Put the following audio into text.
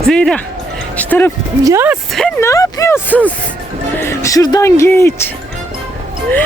Zehra şu taraf. Ya sen ne yapıyorsun? Şuradan geç.